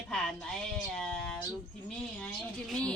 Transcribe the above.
ผ่านไอ้ลุงจิมมี่ไง จิมมี่